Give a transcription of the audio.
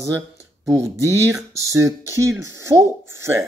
Pour dire ce qu'il faut faire.